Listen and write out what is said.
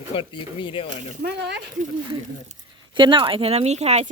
คนตีก็มีได้อ่อนเนาะ มาเลย คือหน่อยเถอะนะมีคาย